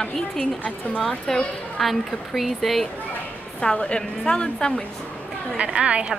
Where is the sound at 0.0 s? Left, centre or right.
Centre.